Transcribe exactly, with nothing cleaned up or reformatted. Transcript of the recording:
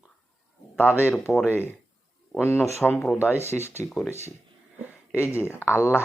তাদের পরে অন্য সম্প্রদায় সৃষ্টি করেছি। এই যে আল্লাহ।